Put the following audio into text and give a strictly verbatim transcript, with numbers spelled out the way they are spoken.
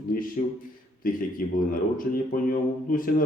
Знищив тих, які були народжені по ньому, в дусі.